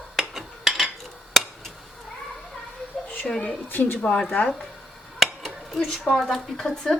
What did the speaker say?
Şöyle ikinci bardak. 3 bardak bir katı.